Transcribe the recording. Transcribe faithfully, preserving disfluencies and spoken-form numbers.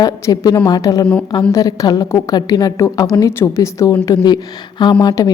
చెప్పిన మాటలను అందరి కళ్ళకు కట్టినట్టు అవని చూపిస్తూ ఉంటుంది. ఆ మాట.